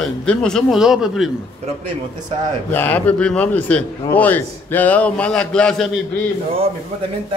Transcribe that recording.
Somos dos, pe, primo. Pero primo, usted sabe. Ya, pe, primo, dice, oye, le ha dado mala clase a mi primo. No, mi primo también está.